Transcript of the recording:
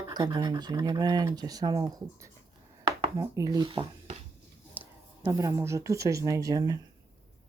Będzie, nie będzie, samochód. No i lipa. Dobra, może tu coś znajdziemy.